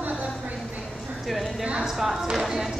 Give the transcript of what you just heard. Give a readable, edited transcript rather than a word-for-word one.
That left rein to make the turn. Do it in a different spot so you don't have to.